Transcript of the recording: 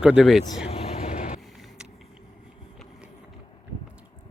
Дивитися.